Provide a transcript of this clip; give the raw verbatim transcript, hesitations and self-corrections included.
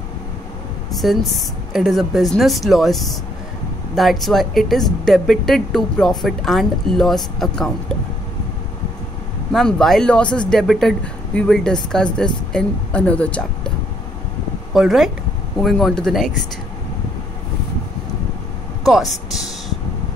Since it is a business loss, that's why it is debited to profit and loss account. Ma'am, why loss is debited? We will discuss this in another chapter. All right, moving on to the next. Cost.